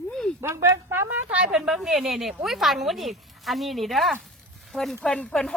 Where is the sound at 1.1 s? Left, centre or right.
Right.